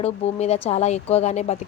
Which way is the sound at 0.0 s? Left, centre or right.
Left.